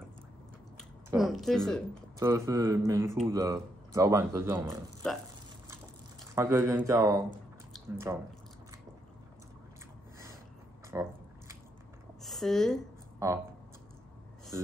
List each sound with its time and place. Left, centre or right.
0.7 s speech: centre
2.1 s speech: centre
6.3 s speech: centre
10.9 s squish: centre
12.2 s speech: centre